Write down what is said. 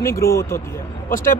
Growth होती है और स्टेप।